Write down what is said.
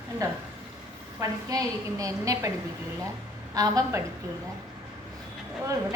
കണ്ടോ, പഠിക്കാനിരിക്കുന്ന എന്നെ പഠിപ്പിക്കില്ല, അവൻ പഠിക്കില്ല. ഓ, ഇവിടെ.